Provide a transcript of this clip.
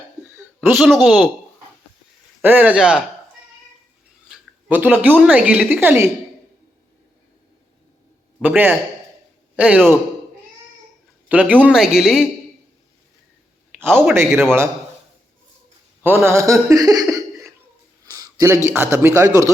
रुसू नको. ए राजा, मग तुला घेऊन नाही गेली ती खाली. बबड्या, ए हिरो, तुला घेऊन नाही गेली? अवघड आहे की रे बाळा. हो ना. तिला आता मी काय करतो.